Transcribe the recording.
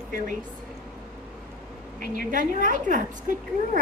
Fillies. And you're done your eye drops. Good girl.